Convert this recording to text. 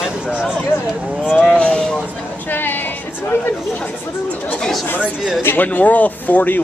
When we're all 40,